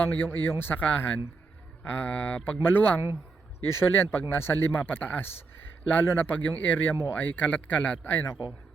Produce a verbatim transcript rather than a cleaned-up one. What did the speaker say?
Yung iyong sakahan, ah, pag maluwang, usually yan pag nasa lima pataas. Lalo na pag yung area mo ay kalat-kalat, ay nako.